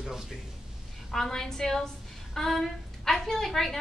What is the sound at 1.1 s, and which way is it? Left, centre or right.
A woman's voice, centre.